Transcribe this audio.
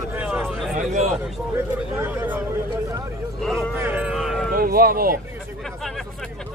Ajmo. Vamo.